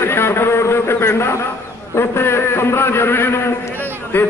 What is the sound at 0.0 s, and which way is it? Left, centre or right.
A man's voice, left.